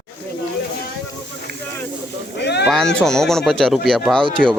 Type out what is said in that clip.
549 રૂપિયા ભાવ થયો.